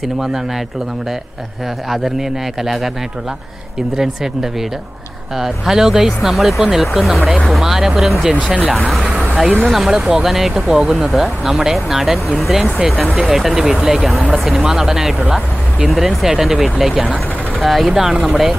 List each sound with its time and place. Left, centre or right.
1.9 s speech: centre
3.9 s speech: centre
7.6 s speech: centre
15.9 s speech: centre